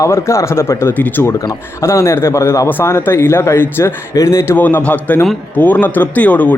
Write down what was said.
അവർക്ക് അർഹതപ്പെട്ടത് തിരിച്ചു കൊടുക്കണം. അതാണ് നേരത്തെ പറഞ്ഞത്. അവസാനത്തെ ഇല കഴിച്ച് എഴുന്നേറ്റ് പോകുന്ന ഭക്തനും പൂർണ്ണ തൃപ്തിയോടുകൂടി.